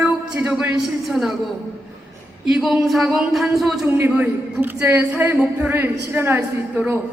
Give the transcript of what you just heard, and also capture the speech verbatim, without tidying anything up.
지족을 실천하고 이공사공 탄소 중립의 국제사회 목표를 실현할 수 있도록.